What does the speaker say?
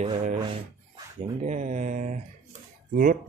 những cái virus.